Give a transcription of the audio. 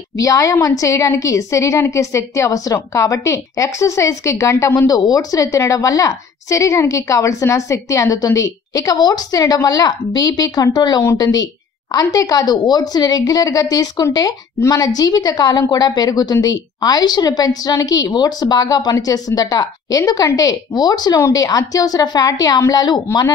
వ్యాయామం చేయడానికి శరీరానికి శక్తి అవసరం కాబట్టి ఎక్సర్సైజ్ కి గంట ముందు ఓట్స్ ని తినడం వల్ల శరీరానికి కావలసిన శక్తి అందుతుంది. ఇక ఓట్స్ తినడం వల్ల బీపీ కంట్రోల్లో ఉంటుంది. అంతేకాదు, ఓట్స్ ని రెగ్యులర్ గా తీసుకుంటే మన జీవిత కాలం కూడా పెరుగుతుంది. ఆయుష్ను పెంచడానికి ఓట్స్ బాగా పనిచేస్తుందట. ఎందుకంటే ఓట్స్ లో ఉండే అత్యవసర ఫ్యాటీ ఆమ్లాలు మన